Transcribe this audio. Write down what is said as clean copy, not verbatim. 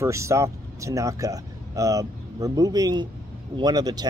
For soft Thanaka, removing one of the